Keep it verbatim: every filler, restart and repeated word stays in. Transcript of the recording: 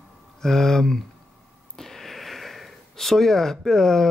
Um, so yeah, uh,